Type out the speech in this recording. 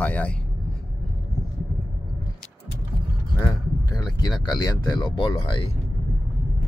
Ay, ay. Esta es la esquina caliente de los bolos ahí.